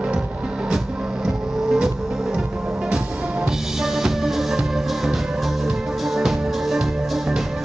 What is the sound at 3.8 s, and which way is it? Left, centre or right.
Music, centre.